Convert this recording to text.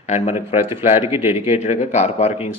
And మనకి ప్రతి ఫ్లాట్కి డెడికేటెడ్గా కార్ పార్కింగ్.